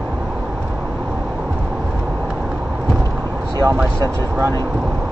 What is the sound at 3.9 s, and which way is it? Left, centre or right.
Speech, right.